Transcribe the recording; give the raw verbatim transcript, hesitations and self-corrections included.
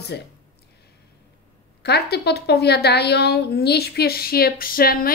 Karty podpowiadają, nie śpiesz się, przemyśl.